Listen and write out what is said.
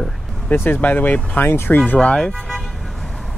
This is, by the way, Pine Tree Drive.